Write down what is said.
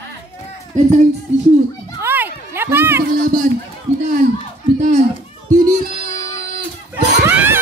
10 seconds to shoot. Oy! Labas! Sa kalaban. Vital. Vital. Tinira!